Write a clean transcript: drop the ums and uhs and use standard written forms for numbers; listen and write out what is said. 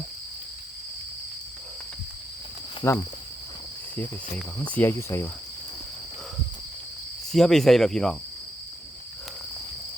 น้ำเสียไปใส่วะมันเสียอยู่ใส่วะ เสียไปใส่แล้วพี่น้อง